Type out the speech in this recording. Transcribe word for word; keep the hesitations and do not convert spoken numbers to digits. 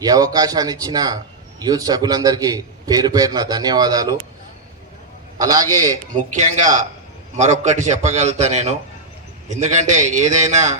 ఈ అవకాశాన్ని ఇచ్చిన యూత్ సభ్యులందరికీ పేరు పేరున ధన్యవాదాలు. అలాగే ముఖ్యంగా మరొక్కటి చెప్పగలుగుతా నేను, ఎందుకంటే ఏదైనా.